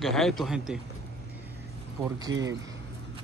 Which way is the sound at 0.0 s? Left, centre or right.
Centre.